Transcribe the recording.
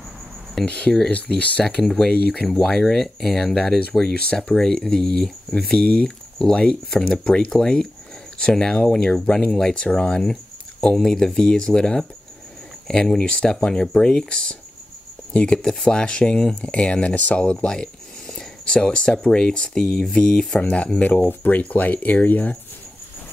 And here is the second way you can wire it, and that is where you separate the V light from the brake light. So now when your running lights are on, only the V is lit up, and when you step on your brakes, you get the flashing and then a solid light. So it separates the V from that middle brake light area.